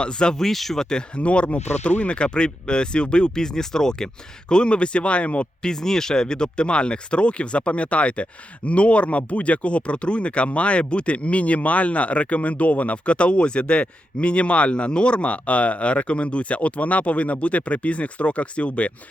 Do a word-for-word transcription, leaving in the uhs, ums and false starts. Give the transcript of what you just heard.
Завищувати норму протруйника при е, сівби у пізні строки. Коли ми висіваємо пізніше від оптимальних строків, запам'ятайте, норма будь-якого протруйника має бути мінімальна рекомендована. В каталозі, де мінімальна норма е, рекомендується, от вона повинна бути при пізніх строках сівби.